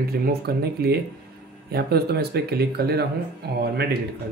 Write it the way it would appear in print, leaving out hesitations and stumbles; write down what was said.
Remove करने के लिए। यहाँ पर दोस्तों मैं इस पर क्लिक कर ले रहा हूँ और मैं डिलीट कर।